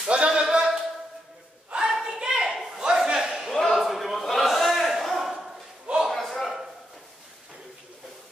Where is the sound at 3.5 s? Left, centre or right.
Centre.